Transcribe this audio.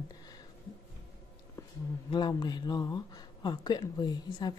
Lòng này nó hòa quyện với gia.